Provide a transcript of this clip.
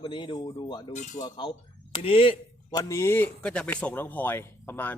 วันนี้ดูตัวเขาทีนี้วันนี้ก็จะไปส่งน้องพลอยประมาณ